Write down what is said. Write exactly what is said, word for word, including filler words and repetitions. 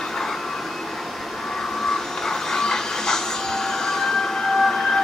(no speech)